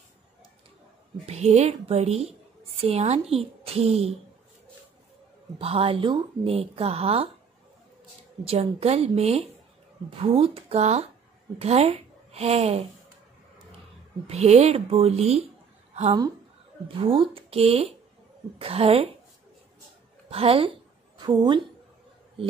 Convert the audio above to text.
भेड़ बड़ी सयानी थी। भालू ने कहा, जंगल में भूत का घर है। भेड़ बोली, हम भूत के घर फल फूल।